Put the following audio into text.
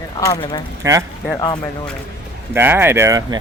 ดินอ้อมเลยไหม ฮะ เดินอ้อมไปนู่นเลย ได้เดี๋ยวเนี่ย